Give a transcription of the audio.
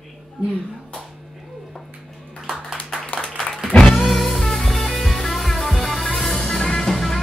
Now.